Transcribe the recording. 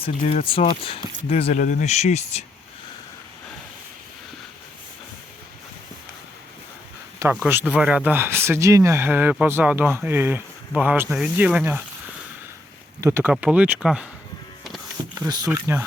900, дизель 1,6. Також два ряда сидінь позаду і багажне відділення. Тут така поличка присутня.